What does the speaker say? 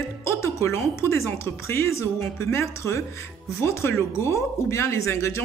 Autocollant pour des entreprises où on peut mettre votre logo ou bien les ingrédients.